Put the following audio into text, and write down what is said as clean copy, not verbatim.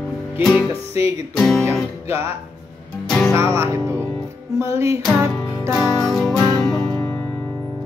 G ke C gitu. Yang ketiga salah itu. Melihat tawamu.